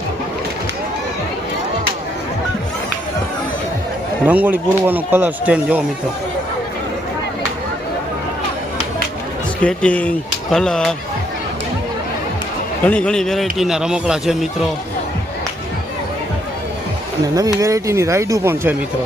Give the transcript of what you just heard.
Rangoli પૂર્વનો colour stand જો મિત્રો, skating, colour, ઘણી ઘણી વેરાયટીના રમકડા છે મિત્રો. અને નવી વેરાયટીની રાઈડું પણ છે મિત્રો.